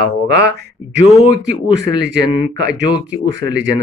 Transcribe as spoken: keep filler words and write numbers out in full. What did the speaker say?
होगा जो कि उस रिलीजन का जो कि उस रिलीजन।